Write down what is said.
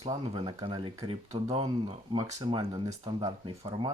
Руслан, ви на каналі Криптодон. Максимально нестандартний формат.